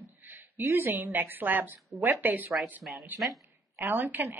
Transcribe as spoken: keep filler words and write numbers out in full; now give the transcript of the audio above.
Using NextLabs' web-based rights management, Alan can